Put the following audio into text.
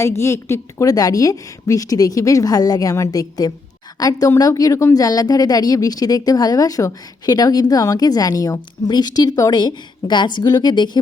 গিয়ে একটু একটু করে দাঁড়িয়ে বৃষ্টি দেখি, বেশ ভাল লাগে আমার দেখতে। আর তোমরাও কি এরকম জানলার ধারে দাঁড়িয়ে বৃষ্টি দেখতে ভালোবাসো? সেটাও কিন্তু আমাকে জানিও। বৃষ্টির পরে গাছগুলোকে দেখে।